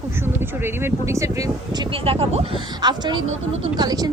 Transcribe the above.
খুব সুন্দর কিছু রেডিমেড বুটিক্সের থ্রি পিস দেখাবো। আফটার এই নতুন নতুন কালেকশন।